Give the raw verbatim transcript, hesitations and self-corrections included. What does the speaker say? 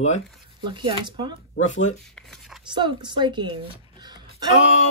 Lucky Ice Pop. Rufflet. Slow Slaking. Oh!